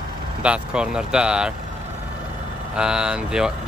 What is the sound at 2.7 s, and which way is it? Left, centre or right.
Speech, centre.